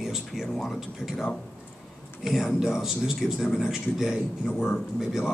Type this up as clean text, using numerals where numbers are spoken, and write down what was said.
ESPN wanted to pick it up. And so this gives them an extra day, where maybe a lot.